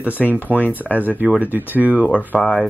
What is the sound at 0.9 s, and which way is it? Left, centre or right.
Speech, left.